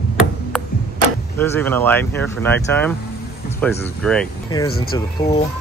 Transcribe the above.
There's even a light in here for nighttime. This place is great. Here's into the pool.